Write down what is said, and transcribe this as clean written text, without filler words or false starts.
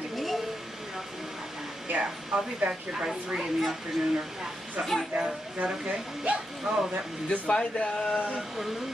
Yeah, I'll be back here by 3 in the afternoon or something like that. Is that okay? Yeah. Oh, that would be so You find the.